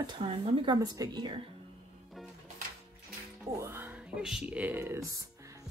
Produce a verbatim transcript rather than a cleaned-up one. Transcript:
A ton. Let me grab Miss Piggy here. Oh, here she is.